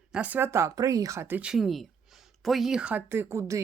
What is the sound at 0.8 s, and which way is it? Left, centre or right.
Speech, right.